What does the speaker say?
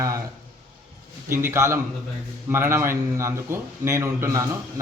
కింది కాలం మరణమైనందుకు నేను ఉంటున్నాను.